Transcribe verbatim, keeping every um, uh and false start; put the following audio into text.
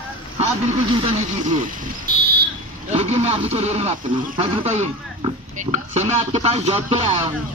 आप बिल्कुल चिंता नहीं कीजिए, लेकिन मैं आपसे थोड़ी देर में बात करूँ। हाँ जी बताइए। सर मैं आपके पास जॉब के लिए आया हूँ।